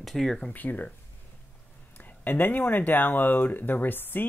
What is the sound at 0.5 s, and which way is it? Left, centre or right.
Speech, left.